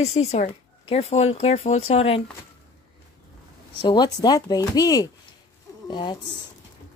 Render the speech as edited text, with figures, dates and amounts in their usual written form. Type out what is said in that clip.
Scissor. Careful, careful, Soren. So what's that, baby? That's